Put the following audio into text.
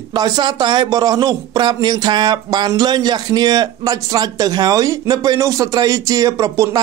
ដោយសារតែបុរសនោះប្រាប់នាងថាបានលែងលះគ្នាដាច់ស្រេចទៅហើយ។ នៅពេលនោះស្ត្រីជាប្រពន្ធ